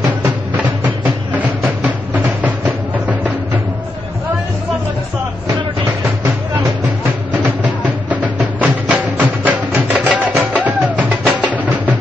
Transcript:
(no speech)